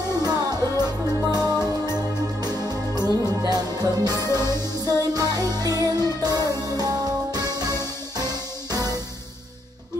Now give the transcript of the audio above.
Mà ước mong cùng đàn thầm rơi rơi mãi tiếng tơ lòng.